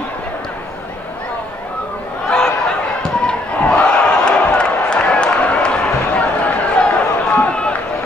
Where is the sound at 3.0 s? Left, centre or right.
Centre.